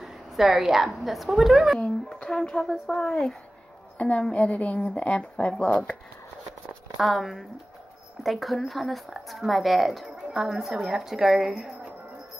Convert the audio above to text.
So yeah, that's what we're doing. The Time Traveler's Wife. And I'm editing the Amplify vlog. They couldn't find the slats for my bed, so we have to go.